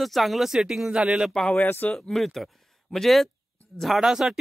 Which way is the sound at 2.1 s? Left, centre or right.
Centre.